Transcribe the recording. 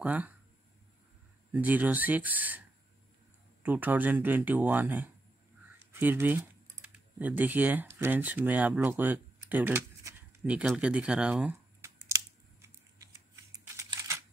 का 06/2021 है। फिर भी देखिए फ्रेंड्स, मैं आप लोग को एक टेबलेट निकल के दिखा रहा हूँ।